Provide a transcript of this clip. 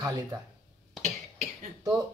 खा लेता है। तो।